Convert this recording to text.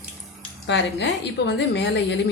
பாருங்க, இப்போ வந்து மேலே.